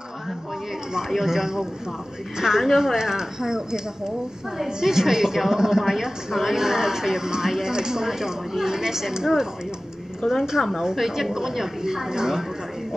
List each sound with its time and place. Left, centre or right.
1.2 s a woman's voice: centre
4.8 s a woman's voice: centre
10.2 s a woman's voice: left
11.0 s a woman's voice: centre